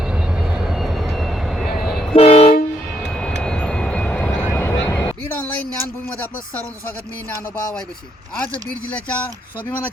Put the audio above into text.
Beed online ज्ञानभूमीमध्ये आपलं सर्वांचं स्वागत. मी ज्ञानोबा वायबशी. आज बीड जिल्ह्याच्या स्वाभिमानाची.